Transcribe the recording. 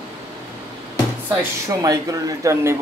400 microlitre নেব।